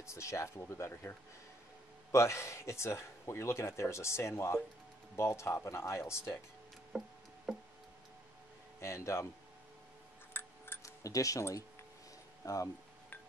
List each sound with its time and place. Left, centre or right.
0.0 s speech: left
2.1 s speech: left
6.9 s music: centre
8.8 s speech: left
10.3 s a sound: left
10.8 s music: left
12.4 s speech: left